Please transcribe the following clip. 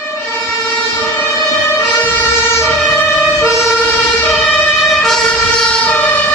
(no speech)